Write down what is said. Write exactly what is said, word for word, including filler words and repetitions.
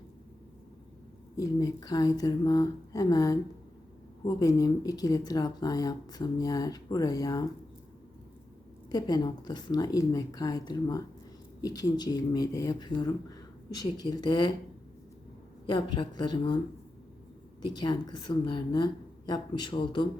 İlmek kaydırma, hemen bu benim ikili trabzan yaptığım yer, buraya tepe noktasına ilmek kaydırma, ikinci ilmeği de yapıyorum. Bu şekilde yapraklarımın diken kısımlarını yapmış oldum.